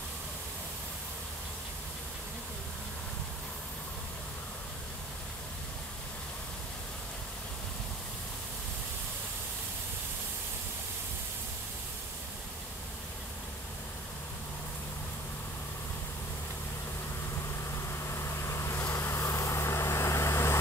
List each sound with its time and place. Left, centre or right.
18.0 s vehicle: left